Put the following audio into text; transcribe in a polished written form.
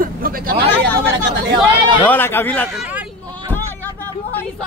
No me catalea, no me la catalea. No, la Camila. Ay, no, ya me voy.